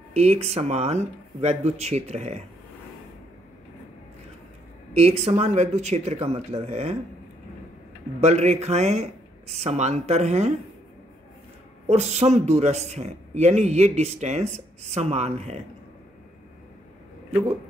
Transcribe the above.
एक समान वैद्युत क्षेत्र है। एक समान वैद्युत क्षेत्र का मतलब है बल रेखाएं समांतर हैं और समदूरस्थ हैं, यानी ये डिस्टेंस समान है। देखो,